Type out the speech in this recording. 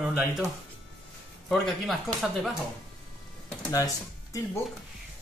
Un ladito, porque aquí más cosas debajo. La Steelbook.